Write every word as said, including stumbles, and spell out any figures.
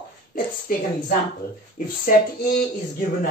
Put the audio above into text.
Let's take an example. If set A is given